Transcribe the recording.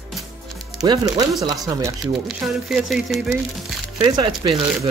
We haven't. When was the last time we actually opened Shining Fates ETB? Feels like it's been a little bit.